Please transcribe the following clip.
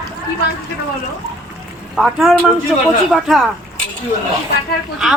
কি মাংস সেটা বলো? পাঠার মাংস, কচি পাঠা। পাঠার কচি।